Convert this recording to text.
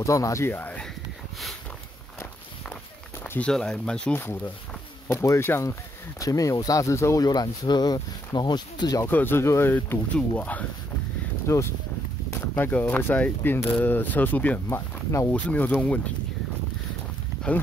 罩拿起来，骑车来蛮舒服的，我不会像前面有砂石车或游览车，然后自小客车就会堵住啊，就是那个会塞变得车速变很慢。那我是没有这种问题，很。